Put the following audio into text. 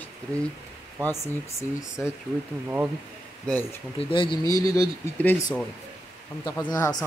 3, 4, 5, 6, 7, 8, 9, 10. Comprei 10 de milho e 3 de soja. Vamos estar fazendo a ração.